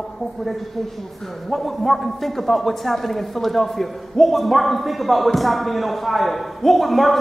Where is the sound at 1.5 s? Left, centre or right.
Centre.